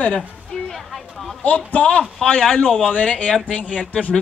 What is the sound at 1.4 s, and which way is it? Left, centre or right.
Speech, left.